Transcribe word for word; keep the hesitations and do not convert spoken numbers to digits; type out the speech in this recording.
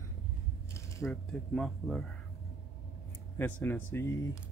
Revtec muffler, S N S E.